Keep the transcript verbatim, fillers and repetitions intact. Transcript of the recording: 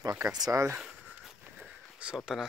Uma caçada. O sol tá